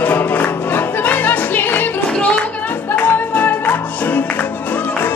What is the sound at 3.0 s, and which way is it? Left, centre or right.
Music, left.